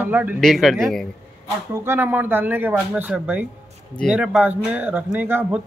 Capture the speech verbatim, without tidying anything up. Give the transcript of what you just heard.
Deal कर देंगे। और टोकन अमाउंट डालने के बाद में सैफ भाई मेरे पास में रखने का बहुत।